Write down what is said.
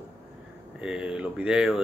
Los videos.